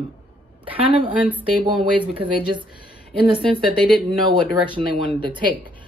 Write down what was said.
Kind of unstable in ways because they just, in the sense that they didn't know what direction they wanted to take.